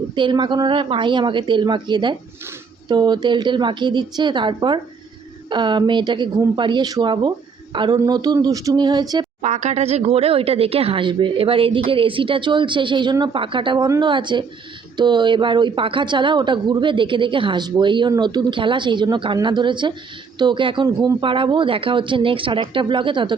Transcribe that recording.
তেল মাখানোর হয় মাই আমাকে তেল মাখিয়ে দেয়, তো তেল টেল মাখিয়ে দিচ্ছে। তারপর মেয়েটাকে ঘুম পাড়িয়ে শোয়াবো। আর ওর নতুন দুষ্টুমি হয়েছে, পাখাটা যে ঘোরে ওইটা দেখে হাসবে। এবার এদিকের এসিটা চলছে, সেই জন্য পাখাটা বন্ধ আছে, তো এবার ওই পাখা চালা, ওটা ঘুরবে, দেখে দেখে হাসবো। এই ওর নতুন খেলা, সেই জন্য কান্না ধরেছে। তো ওকে এখন ঘুম পাড়াবো। দেখা হচ্ছে নেক্সট আর একটা ব্লগে। তত।